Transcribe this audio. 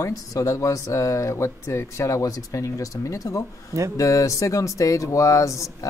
So that was what Xiala was explaining just a minute ago. Yeah. The second stage was